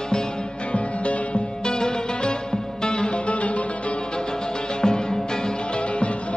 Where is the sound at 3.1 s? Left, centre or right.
Left.